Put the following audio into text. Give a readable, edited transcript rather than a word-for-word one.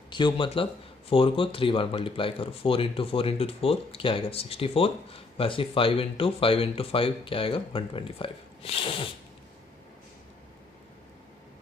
Cube मतलब 4 को 3 बार multiply करो, 4 इंटू 4 इंटू 4 क्या आएगा 64। वैसे 5 इंटू 5 इंटू 5 क्या आएगा 125।